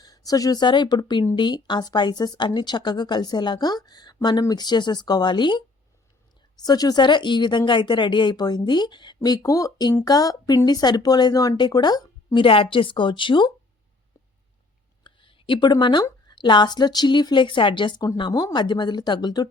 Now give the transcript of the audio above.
So చూసారా, ఇప్పుడు పిండి ఆ స్పైసెస్ అన్నీ చక్కగా కలిసేలాగా మనం మిక్స్ చేసేసుకోవాలి. సో చూసారా, ఈ విధంగా అయితే రెడీ అయిపోయింది. మీకు ఇంకా పిండి సరిపోలేదు అంటే కూడా మీరు యాడ్ చేసుకోవచ్చు. ఇప్పుడు మనం లాస్ట్లో chilli flakes add చేసుకుంటున్నాము. మధ్య మధ్యలో తగులుతూ.